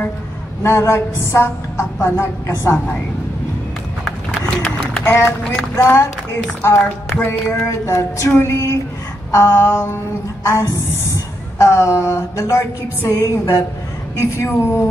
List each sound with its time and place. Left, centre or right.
0.6 s a woman's voice: left
4.6 s run: centre
5.0 s a woman's voice: left
6.8 s music: centre
7.2 s a woman's voice: left